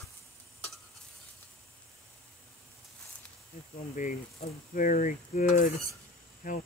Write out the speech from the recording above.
It's going to be a very good, healthy.